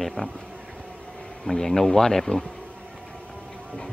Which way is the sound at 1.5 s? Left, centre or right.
Centre.